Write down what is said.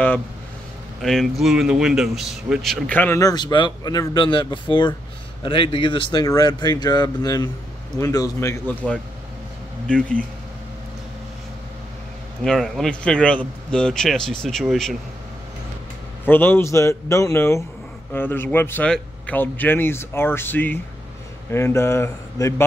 And glue in the windows, which I'm kind of nervous about. I've never done that before. I'd hate to give this thing a rad paint job and then windows make it look like dookie. All right, let me figure out the chassis situation. For those that don't know, there's a website called Jenny's RC, and they buy